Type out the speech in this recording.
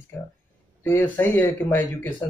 का। तो ये सही है कि मैं एजुकेशन।